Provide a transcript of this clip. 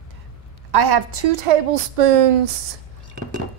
I have 2 tablespoons.